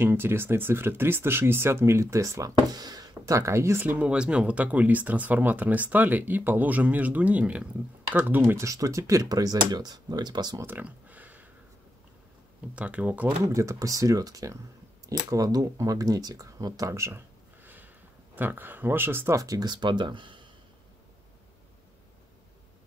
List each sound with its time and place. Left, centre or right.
0.0 s speech: right
2.7 s speech: right
3.8 s speech: right
8.6 s speech: right
10.8 s a sound: right
12.7 s speech: centre
13.5 s speech: right
17.6 s a sound: right
19.3 s speech: right